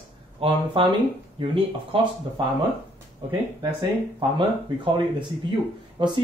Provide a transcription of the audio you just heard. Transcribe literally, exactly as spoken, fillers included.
On farming, you need, of course, the farmer. Okay, let's say farmer, we call it the C P U. Your C